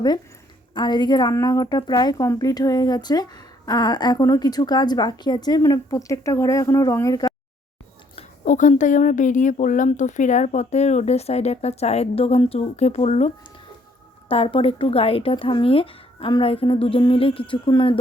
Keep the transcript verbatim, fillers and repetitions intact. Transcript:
আর এদিকে রান্নাঘরটা প্রায় কমপ্লিট হয়ে গেছে, আর এখনও কিছু কাজ বাকি আছে, মানে প্রত্যেকটা ঘরে এখনও রঙের কাজ। ওখান থেকে আমরা বেরিয়ে পড়লাম। তো ফেরার পথে রোডের সাইডে একটা চায়ের দোকান চোখে পড়লো। তারপর একটু গাড়িটা থামিয়ে আমরা এখানে দুজন মিলে কিছুক্ষণ মানে।